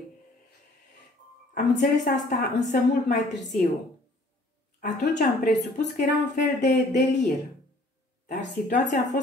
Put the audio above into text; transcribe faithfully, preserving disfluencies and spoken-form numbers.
Am înțeles asta însă mult mai târziu. Atunci am presupus că era un fel de delir. Dar situația a fost